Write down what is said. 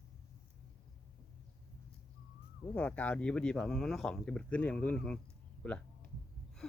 โอ้ย เพราะว่ากาวดีบ่ดี เพราะมันของจะเบิดขึ้นอย่างตรงนี้ มึง พู้นล่ะ